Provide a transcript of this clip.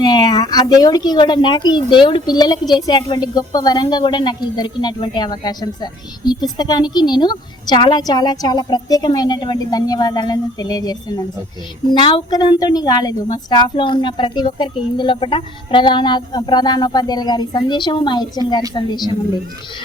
ఆ దేవుడికి కూడా నాకు ఈ దేవుడు పిల్లలకు చేసేటువంటి గొప్ప వరంగా కూడా నాకు ఇది దొరికినటువంటి అవకాశం సార్. ఈ పుస్తకానికి నేను చాలా చాలా చాలా ప్రత్యేకమైనటువంటి ధన్యవాదాలను తెలియజేస్తున్నాను సార్. నా ఒక్కదాంతో కాలేదు, మా స్టాఫ్లో ఉన్న ప్రతి ఒక్కరికి ఇందులో ప్రధానోపాధ్యాయులు గారి సందేశము, మా హెచ్ఎం గారి సందేశం ఉంది.